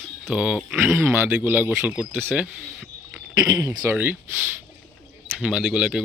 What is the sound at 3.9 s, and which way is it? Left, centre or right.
Speech, right.